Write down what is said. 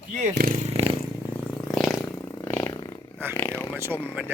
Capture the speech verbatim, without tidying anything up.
ยี่ อ่ะเดี๋ยวมาชมบรรย